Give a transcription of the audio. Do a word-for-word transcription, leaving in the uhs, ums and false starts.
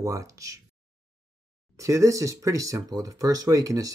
Watch. To do this is pretty simple. The first way you can just